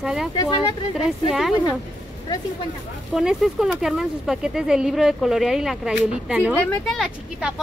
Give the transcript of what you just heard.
Sale a 3 y algo. 3.50. Con esto es con lo que arman sus paquetes del libro de colorear y la crayolita, ¿no? Sí, le meten la chiquita.